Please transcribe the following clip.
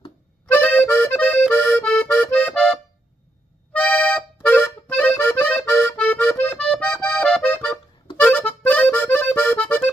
(no speech)